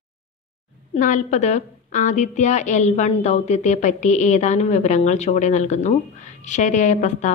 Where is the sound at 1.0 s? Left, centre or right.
Left.